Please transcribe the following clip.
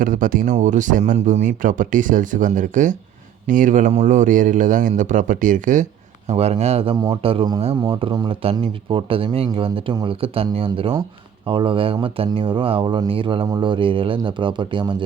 இருக்கிறது பார்த்தீங்கன்னா ஒரு செம்மண் பூமி ப்ராப்பர்ட்டி சேல்ஸுக்கு வந்திருக்கு. நீர் வளமுள்ள ஒரு ஏரியாவில் தாங்க இந்த ப்ராப்பர்ட்டி இருக்குது. அங்கே பாருங்க, அதுதான் மோட்டார் ரூமுங்க. மோட்டார் ரூமில் தண்ணி போட்டதுமே இங்கே வந்துட்டு உங்களுக்கு தண்ணி வந்துடும். அவ்வளோ வேகமாக தண்ணி வரும். அவ்வளோ நீர் வளமுள்ள ஒரு ஏரியாவில் இந்த ப்ராப்பர்ட்டி அமைஞ்சு.